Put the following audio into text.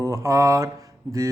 হাত।